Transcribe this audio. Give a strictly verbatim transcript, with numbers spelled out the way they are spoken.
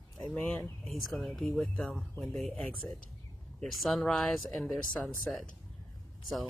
Amen. And he's gonna be with them when they exit, their sunrise and their sunset. So.